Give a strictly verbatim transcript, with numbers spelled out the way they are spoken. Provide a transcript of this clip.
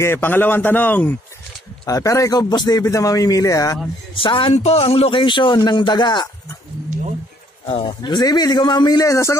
Okay, pangalawang tanong. Ah, pero ikaw, Boss David, na mamimili ha. Saan po ang location ng daga? Oh, Boss David, ikaw mamimili. Sasagot.